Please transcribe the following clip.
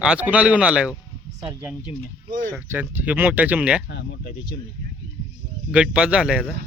आज कुणाला घेऊन आलाय हो? सर्जानी चिमण्या. हे मोठ्या चिमण्या. हा, मोठा ते चिमण्या. गटपास झाला याचा.